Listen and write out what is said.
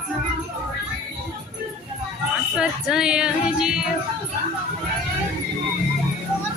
Pattaya.